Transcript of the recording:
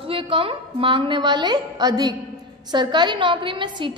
कम, मांगने वाले अधिक। सरकारी नौकरी में सीटें।